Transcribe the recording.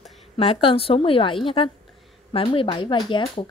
Mã cần số 17 nha các anh. Mã 17 và giá của.